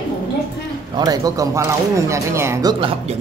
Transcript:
Ở đây có cơm phá lấu luôn nha cả nhà, rất là hấp dẫn.